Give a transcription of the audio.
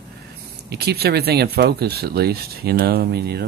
It keeps everything in focus, at least, you know. I mean, you don't.